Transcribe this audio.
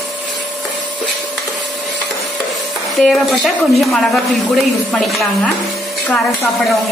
தேவைப்பட்ட கொஞ்சம் மிளகாத்தூள் கூட யூஸ் பண்ணிக்கலாங்க, காரம் சாப்பிட்றவங்க.